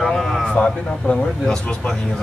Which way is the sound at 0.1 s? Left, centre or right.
Centre.